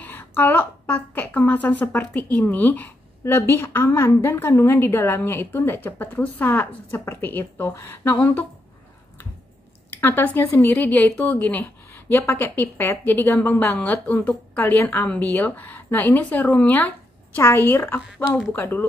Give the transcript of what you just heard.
Kalau pakai kemasan seperti ini lebih aman dan kandungan di dalamnya itu tidak cepat rusak seperti itu. Nah, untuk atasnya sendiri dia itu gini, dia pakai pipet, jadi gampang banget untuk kalian ambil. Nah, ini serumnya cair, aku mau buka dulu.